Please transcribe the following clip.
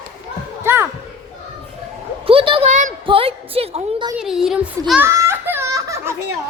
자, 구독은 벌칙 엉덩이를 이름 쓰기. 아세요.